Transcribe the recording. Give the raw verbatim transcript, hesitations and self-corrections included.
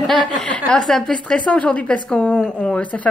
Alors c'est un peu stressant aujourd'hui parce qu'on on- ça fait